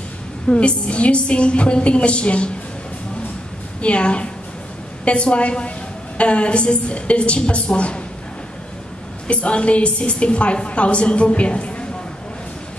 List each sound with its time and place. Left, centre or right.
0.5 s a woman's voice: left
3.8 s a woman's voice: left
9.3 s a woman's voice: left